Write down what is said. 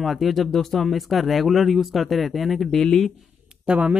आती है। जब दोस्तों हम इसका रेगुलर यूज़ करते रहते हैं, यानी कि डेली, तब हमें।